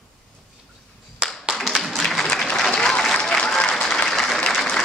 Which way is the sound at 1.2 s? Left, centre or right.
Centre.